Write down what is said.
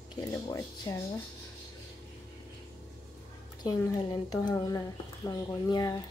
Que le voy a echar, ¿va? ¿Quién no se le antoja una mangoneada?